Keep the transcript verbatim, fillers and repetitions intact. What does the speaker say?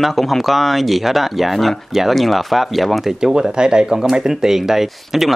Nó cũng không có gì hết á. Dạ, nhưng dạ tất nhiên là pháp. Dạ vâng, thì chú có thể thấy đây con có máy tính tiền đây. Nói chung là.